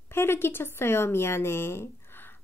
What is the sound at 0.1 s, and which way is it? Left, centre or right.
Speech, left.